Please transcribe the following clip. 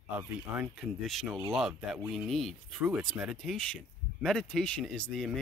of the unconditional love that we need through its meditation. Meditation is the